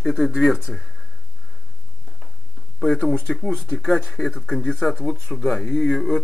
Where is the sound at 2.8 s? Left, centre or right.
Centre.